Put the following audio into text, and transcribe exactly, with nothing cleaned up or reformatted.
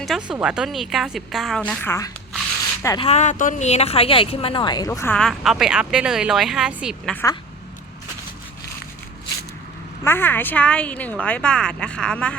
เจ้าสัวต้นนี้ เก้าสิบเก้า นะคะ แต่ถ้าต้นนี้นะคะใหญ่ขึ้นมาหน่อยลูกค้าเอาไปอัพได้เลย ร้อยห้าสิบ นะคะ มหาชัย หนึ่งร้อย บาทนะคะมหา